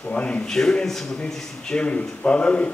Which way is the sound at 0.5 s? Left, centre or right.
Centre.